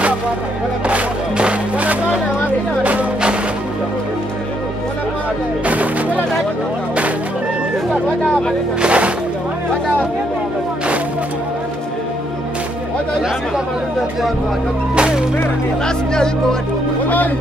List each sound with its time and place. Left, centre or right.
0.8 s music: right
5.7 s music: right
8.8 s speech: right
15.0 s speech: centre